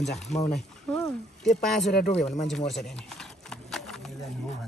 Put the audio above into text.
हुन्छ माउनै। त्यो 5वटा टोक्यो भने मान्छे मर्छ अरे नि।